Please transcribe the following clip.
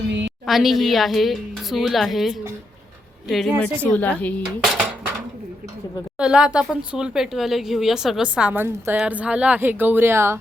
आणि ही आहे चूल आहे, रेडीमेड चूल आहे ही. हे बघा. चला, आता आपण चूल पेटवायला घेऊया. सगळं सामान तयार झालं आहे. गौऱ्या.